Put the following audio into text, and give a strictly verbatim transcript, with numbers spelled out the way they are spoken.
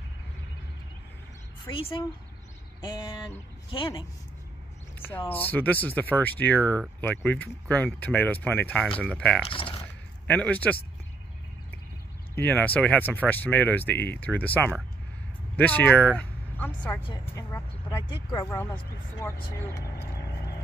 Freezing and canning. So, so this is the first year, like we've grown tomatoes plenty of times in the past, and it was just, you know, so we had some fresh tomatoes to eat through the summer. This year, well, I grew, I'm sorry to interrupt you, but I did grow Romas before too.